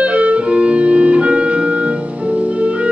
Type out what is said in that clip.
(no speech)